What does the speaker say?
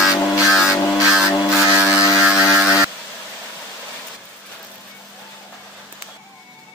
(no speech)